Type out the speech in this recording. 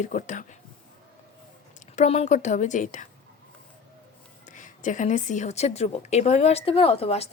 করতে হবে, প্রমাণ করতে হবে যে এটা, যেখানে সি হচ্ছে ধ্রুবক। এভাবে আসতে পারে অথবা আসতে।